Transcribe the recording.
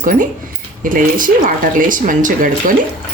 ఇట్లా వేసి వాటర్లో వేసి మంచిగా కడుక్కొని.